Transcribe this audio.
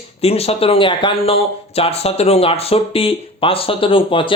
3 সতেরো 51, 4 সতেরো 68, 5 সতেরো 85।